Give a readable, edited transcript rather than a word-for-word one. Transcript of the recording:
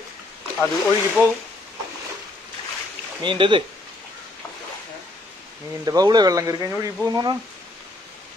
അത് ഒഴുകി പോകും. മീന്റെത് മീനിന്റെ ബൗള് വെള്ളം കയറി കഴിഞ്ഞാൽ ഒഴുകി പോകുന്നു.